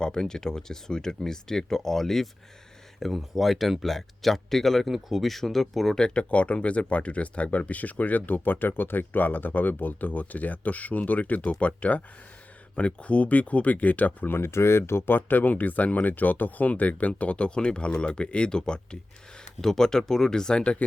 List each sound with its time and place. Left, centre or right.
0.0 s speech: centre
6.0 s speech: centre; by 14.3 s left
14.3 s speech: left; by 20.7 s centre